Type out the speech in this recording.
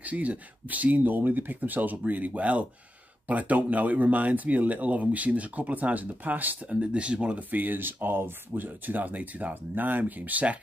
Season. We've seen normally they pick themselves up really well, but I don't know. It reminds me a little of, and we've seen this a couple of times in the past, and this is one of the fears of, was it 2008, 2009, we came second.